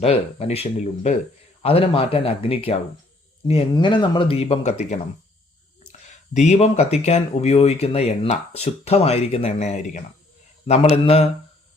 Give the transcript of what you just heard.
മനുഷ്യനിലുണ്ട്. അതിനെ മാറ്റാൻ അഗ്നിക്കാവും. ഇനി എങ്ങനെ നമ്മൾ ദീപം കത്തിക്കണം? ദീപം കത്തിക്കാൻ ഉപയോഗിക്കുന്ന എണ്ണ ശുദ്ധമായിരിക്കുന്ന എണ്ണയായിരിക്കണം. നമ്മളിന്ന്